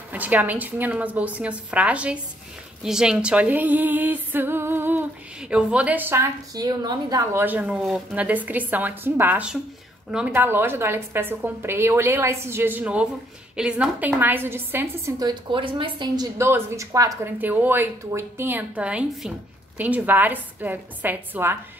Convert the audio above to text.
Antigamente vinha numas bolsinhas frágeis. E, gente, olha isso! Eu vou deixar aqui o nome da loja na descrição aqui embaixo. O nome da loja do AliExpress que eu comprei. Eu olhei lá esses dias de novo. Eles não têm mais o de 168 cores, mas tem de 12, 24, 48, 80, enfim. Tem de vários sets lá.